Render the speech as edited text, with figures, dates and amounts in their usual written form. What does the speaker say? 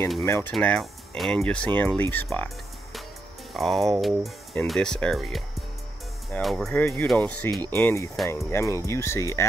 Melting out, and you're seeing leaf spot all in this area. Now over here you don't see anything. I mean, you see